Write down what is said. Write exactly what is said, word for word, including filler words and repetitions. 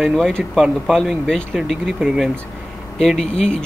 Invited for the following bachelor degree programs: A D E.